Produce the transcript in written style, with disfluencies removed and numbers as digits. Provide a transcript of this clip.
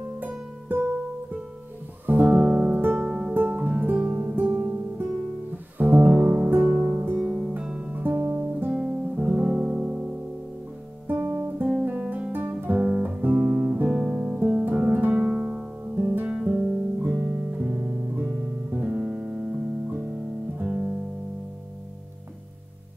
(no speech)